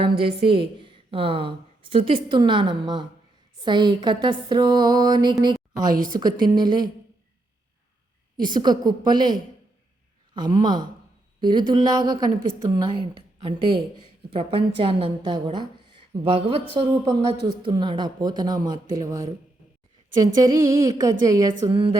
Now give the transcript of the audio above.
చేసి స్తుతిస్తున్నానమ్మా. సైకతశ్రోని ఆ ఇసుక తిన్నెలే, ఇసుక కుప్పలే అమ్మ పిరుదుల్లాగా కనిపిస్తున్నాయంట. అంటే ఈ ప్రపంచాన్నంతా కూడా భగవత్ స్వరూపంగా చూస్తున్నాడు ఆ పోతనామాత్యుల వారు. చెంచరీక జయ సుందర.